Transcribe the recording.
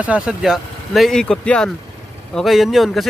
Sasadya, naiikot yan. Okay, yan yun. Kasi